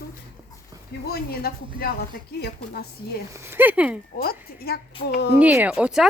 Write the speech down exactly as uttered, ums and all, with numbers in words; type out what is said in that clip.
Півонії накупляла такі, як у нас є. От як по Ні, оця.